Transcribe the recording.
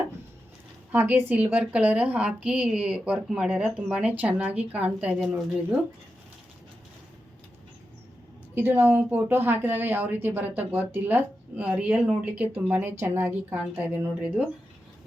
ಹಾಗೆ silver colour ಹಾಕಿ work ಮಾಡ್ಯಾರ. ತುಂಬಾನೇ ಚೆನ್ನಾಗಿ ಕಾಣ್ತಾ ಇದೆ ನೋಡ್ರಿ ಇದು. ಇದು ನಾವು ಫೋಟೋ ಹಾಕಿದಾಗ ಯಾವ ರೀತಿ ಬರುತ್ತಾ ಗೊತ್ತಿಲ್ಲ, ರಿಯಲ್ ನೋಡ್ಲಿಕ್ಕೆ ತುಂಬಾನೇ ಚೆನ್ನಾಗಿ ಕಾಣ್ತಾ ಇದೆ ನೋಡ್ರಿ ಇದು.